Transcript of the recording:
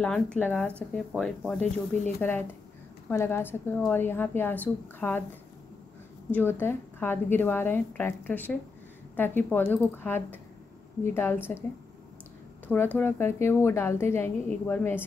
Plant लगा सके, पौधे जो भी लेकर आए थे वह लगा सके। और यहाँ पे आंसू खाद जो होता है, खाद गिरवा रहे हैं ट्रैक्टर से, ताकि पौधों को खाद भी डाल सके। थोड़ा थोड़ा करके वो डालते जाएंगे, एक बार में ऐसे।